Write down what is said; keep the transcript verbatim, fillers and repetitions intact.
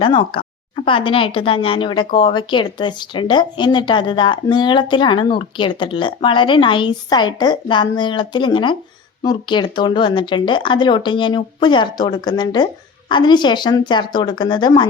നോക്കാം. അപ്പോൾ അതിനായിട്ട് ഇതാ ഞാനിവിടെ കോവയ്ക്ക എടുത്ത് വെച്ചിട്ടുണ്ട്. എന്നിട്ട് അത് ഇതാ നീളത്തിലാണ് നുറുക്കിയെടുത്തിട്ടുള്ളത്. വളരെ നൈസായിട്ട് ഇതാ നീളത്തിൽ ഇങ്ങനെ നുറുക്കിയെടുത്തുകൊണ്ട് വന്നിട്ടുണ്ട്. അതിലോട്ട് ഞാൻ ഉപ്പ് ചേർത്ത് കൊടുക്കുന്നുണ്ട്. അതിനുശേഷം ചേർത്ത് കൊടുക്കുന്നത്.